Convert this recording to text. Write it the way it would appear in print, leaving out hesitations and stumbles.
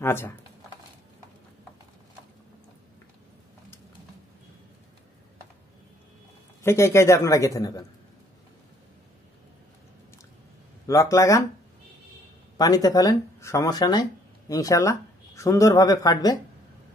আচ্ছা, ঠিক এই কায়দায় আপনারা গেঁথে নেবেন। লক লাগান, পানিতে ফেলেন, সমস্যা নাই, ইনশাল্লাহ সুন্দরভাবে ফাটবে।